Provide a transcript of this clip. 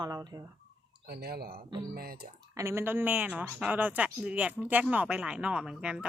เราเธอ อันเนี้ยเหรอต้นแม่จ้ะ อันนี้เป็นต้นแม่เนาะแล้วเราจะแยกหน่อไปหลายหน่อเหมือนกันแต่